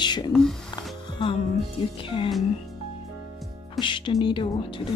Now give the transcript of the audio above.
You can push the needle to the